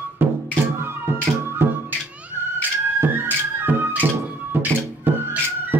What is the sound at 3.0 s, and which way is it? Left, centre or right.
Music, right.